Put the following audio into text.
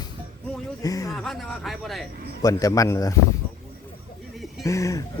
หูอยู่ที่5,000แต่ว่าขายบ่ได้ เปิ้นแต่มัน